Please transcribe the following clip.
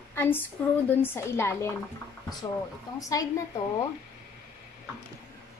Unscrew dun sa ilalim. So, itong side na to,